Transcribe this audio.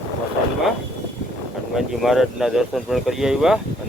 સ્મશાનમાં હનુમાનજી મહારાજના દર્શન પણ કરી આવ્યા.